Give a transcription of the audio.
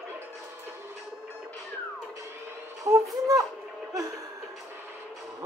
危なっ。